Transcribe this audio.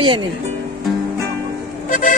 Viene.